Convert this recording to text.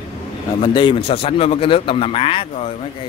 Mình đi mình so sánh với mấy cái nước Đông Nam Á rồi mấy cái.